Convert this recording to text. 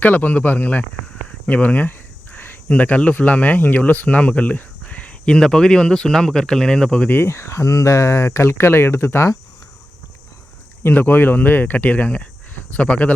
கற்களை வந்து பாருங்களேன், இங்கே பாருங்கள், இந்த கல் ஃபுல்லாமே இங்கே உள்ள சுண்ணாம்பு கல். இந்த பகுதி வந்து சுண்ணாம்பு கற்கள் நிறைந்த பகுதி. அந்த கற்களை எடுத்து தான் இந்த கோவிலை வந்து கட்டியிருக்காங்க. ஸோ பக்கத்தில்.